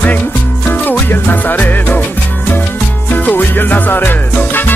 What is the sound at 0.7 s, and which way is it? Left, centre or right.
Music, left.